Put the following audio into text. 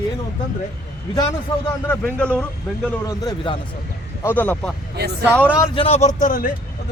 ಏನು ಅಂತಂದ್ರೆ, ವಿಧಾನಸೌಧ ಅಂದ್ರೆ ಬೆಂಗಳೂರು, ಬೆಂಗಳೂರು ಅಂದ್ರೆ ವಿಧಾನಸೌಧ, ಹೌದಲ್ಲಪ್ಪ? ಸಾವಿರಾರು ಜನ ಬರ್ತಾರಲ್ಲಿ. ಒಂದು.